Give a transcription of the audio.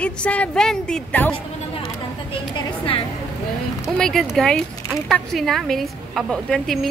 It's 70,000. Interest na. Oh my God, guys. Ang taxi namin is about 20 minutes.